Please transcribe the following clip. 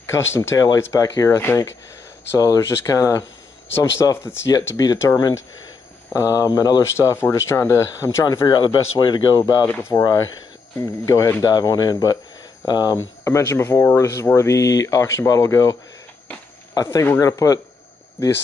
Custom taillights back here, I think. So there's just kind of some stuff that's yet to be determined, and other stuff we're just trying to, I'm trying to figure out the best way to go about it before I go ahead and dive on in. But I mentioned before, this is where the oxygen bottle will go. I think we're going to put the